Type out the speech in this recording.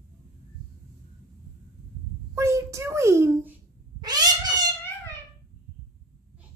What are you doing?